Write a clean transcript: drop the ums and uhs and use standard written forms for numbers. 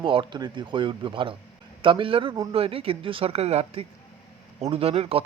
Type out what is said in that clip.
অর্থনীতি হয়ে উঠবে ভারত। তামিলনাড়ুর উন্নয়নে কেন্দ্রীয় সরকারের আর্থিক অনুদানের কথা।